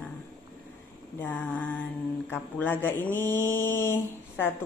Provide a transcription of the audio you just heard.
Dan kapulaga ini satu